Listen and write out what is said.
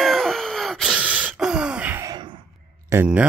And now.